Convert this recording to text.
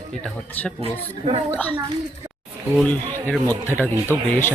এটা হচ্ছে পুরো স্কুলটা। স্কুলের মধ্যেটা কিন্তু বেশ।